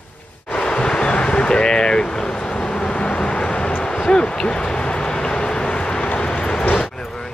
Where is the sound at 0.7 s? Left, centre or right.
Left.